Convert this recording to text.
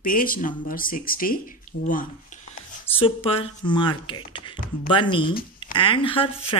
Page number 61. Supermarket. Bunny and her friend.